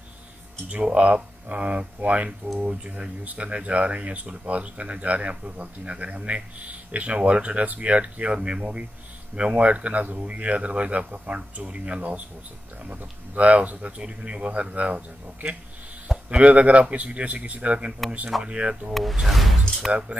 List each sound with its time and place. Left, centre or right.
0.7 s speech: right
19.1 s speech: centre
19.9 s speech: right